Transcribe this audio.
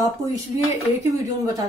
आपको इसलिए एक ही वीडियो में बता।